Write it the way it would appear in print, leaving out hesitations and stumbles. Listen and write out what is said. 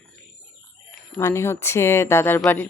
মানে হচ্ছে দাদার বাড়ির।